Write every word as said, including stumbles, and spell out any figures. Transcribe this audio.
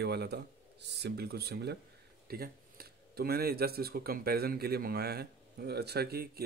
वाला था, सिंपल कुछ सिमिलर, ठीक है। तो मैंने जस्ट इसको कंपैरिजन के लिए मंगाया है। अच्छा कि।